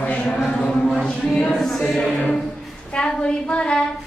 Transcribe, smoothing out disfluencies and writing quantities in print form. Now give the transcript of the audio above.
Most mi a cél? Távoli barát.